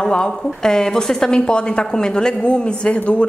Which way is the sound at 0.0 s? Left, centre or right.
Centre.